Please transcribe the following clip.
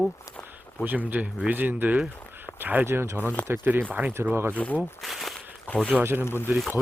보시면 이제 외지인들 잘 지은 전원주택들이 많이 들어와 가지고 거주하시는 분들이 거의.